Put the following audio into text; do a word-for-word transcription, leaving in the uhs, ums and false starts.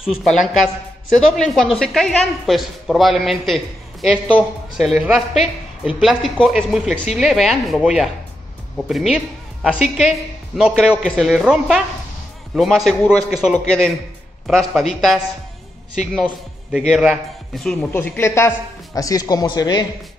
Sus palancas se doblen cuando se caigan, pues probablemente esto se les raspe. El plástico es muy flexible, vean, lo voy a oprimir, así que no creo que se les rompa. Lo más seguro es que solo queden raspaditas, signos de guerra en sus motocicletas. Así es como se ve.